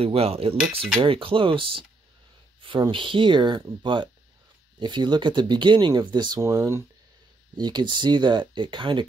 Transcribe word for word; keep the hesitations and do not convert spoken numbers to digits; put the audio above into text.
Well. It looks very close from here, but if you look at the beginning of this one, you could see that it kind of